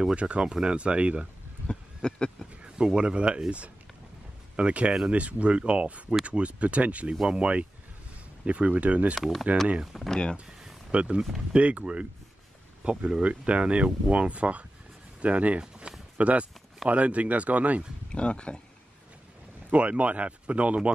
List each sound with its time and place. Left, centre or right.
0.1 s speech: right
1.7 s a sound: left
2.6 s speech: right
9.9 s speech: centre
10.9 s speech: right
15.9 s a sound: right
16.2 s speech: right
18.1 s speech: left
19.7 s speech: right